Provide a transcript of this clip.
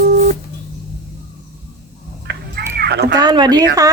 ฮัลโหล อาจารย์สวัสดีค่